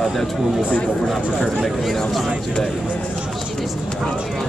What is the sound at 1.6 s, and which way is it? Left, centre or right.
Speech, centre.